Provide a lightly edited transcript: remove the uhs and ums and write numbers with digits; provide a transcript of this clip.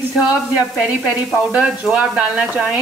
Herbs या peri peri powder जो आप डालना चाहें।